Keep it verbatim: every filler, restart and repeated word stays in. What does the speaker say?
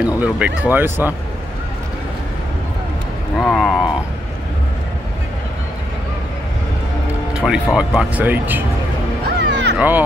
A little bit closer. Oh, twenty-five bucks each. Oh.